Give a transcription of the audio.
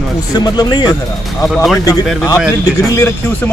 उससे मतलब नहीं है सर। आपने डिग्री ले रखी है, उससे।